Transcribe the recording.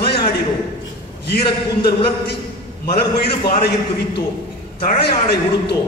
துணையாடினோம். ஈரக்கூந்தல் உலர்த்தி மலர் கொய்து பாறையில் குவித்தோம். தழையாடை உடுத்தோம்.